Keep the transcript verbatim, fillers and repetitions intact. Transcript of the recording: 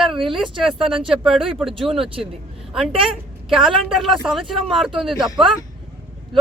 Release చేస్తానని చెప్పాడు. ఇప్పుడు జూన్ వచ్చింది. అంటే క్యాలెండర్లో సంవత్సరం మారుతుంది తప్ప.